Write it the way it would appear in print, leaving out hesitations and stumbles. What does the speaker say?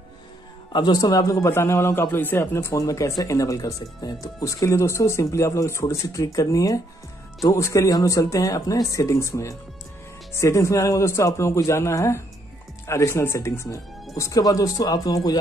अब दोस्तों मैं आप लोगों को बताने वाला हूँ कि आप लोग इसे अपने फ़ोन में कैसे इनेबल कर सकते हैं। तो उसके लिए दोस्तों सिंपली आप लोग एक छोटी सी ट्रिक करनी है। तो उसके लिए हम लोग चलते हैं अपने सेटिंग्स में। सेटिंग्स में आने के बाद दोस्तों आप लोगों को जाना है एडिशनल सेटिंग्स में। उसके बाद दोस्तों आप लोगों को